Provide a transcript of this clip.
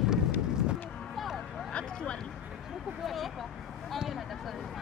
Actually,